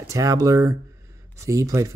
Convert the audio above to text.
Tabler. See, he played for